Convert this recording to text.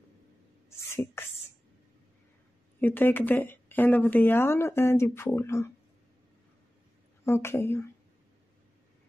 6. You take the end of the yarn and you pull. Okay.